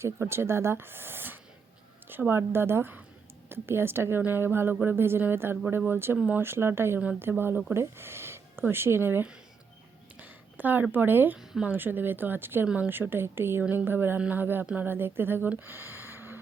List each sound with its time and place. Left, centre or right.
0.0 s speech: right
10.2 s a sound: right
10.9 s speech: right
12.6 s a woman's voice: centre
12.9 s speech: right
15.4 s a sound: right